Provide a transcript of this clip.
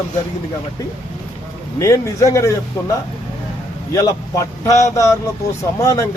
జరిగింది. కాబట్టి నేను నిజంగానే చెప్తున్నా, ఇలా పట్టాదారులతో సమానంగా.